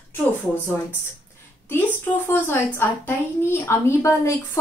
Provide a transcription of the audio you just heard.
Trophozoites. These trophozoites are tiny amoeba-like